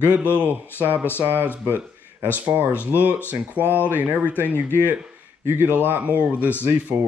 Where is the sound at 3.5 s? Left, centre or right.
Left.